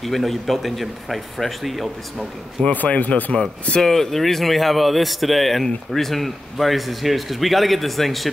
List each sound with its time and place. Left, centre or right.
0.0 s a man's voice: centre
2.7 s speech: left
3.8 s a man's voice: centre